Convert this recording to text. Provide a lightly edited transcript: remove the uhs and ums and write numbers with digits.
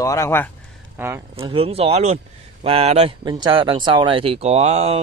Gió đàng hoàng. Đó, hướng gió luôn. Và đây bên đằng sau này thì có.